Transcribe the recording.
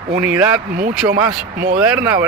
Unidad mucho más moderna.